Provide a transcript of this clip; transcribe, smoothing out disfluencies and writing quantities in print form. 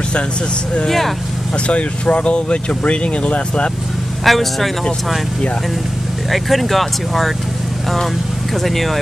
Senses. Yeah. I saw you struggle with your breathing in the last lap. I was struggling the whole time. Yeah. And I couldn't go out too hard because I knew I